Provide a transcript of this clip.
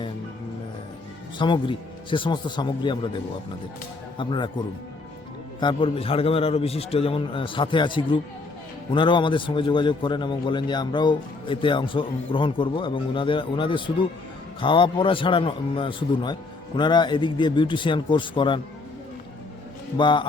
সামগ্রী, সে সমস্ত সামগ্রী আমরা দেবো আপনাদের, আপনারা করুন। তারপর ঝাড়গ্রামের আরও বিশিষ্ট যেমন সাথে আছি গ্রুপ, ওনারাও আমাদের সঙ্গে যোগাযোগ করেন এবং বলেন যে আমরাও এতে অংশগ্রহণ করব। এবং ওনাদের শুধু খাওয়া পড়া ছাড়া শুধু নয়, ওনারা এদিক দিয়ে বিউটিশিয়ান কোর্স করান বা।